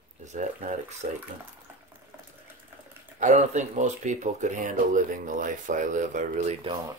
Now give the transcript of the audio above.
Is that not excitement? I don't think most people could handle living the life I live. I really don't.